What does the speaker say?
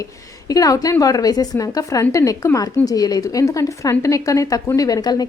ఇక్కడ outline border వేసేసినాక front neck marking చేయలేదు, ఎందుకంటే ఫ్రంట్ నెక్ అనేది తక్కువ ఉండి వెనకాల నెక్.